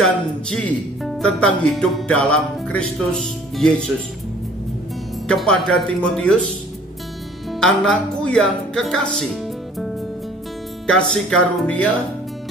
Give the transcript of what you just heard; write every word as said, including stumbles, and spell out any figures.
Janji tentang hidup dalam Kristus Yesus. Kepada Timotius, anakku yang kekasih, kasih karunia.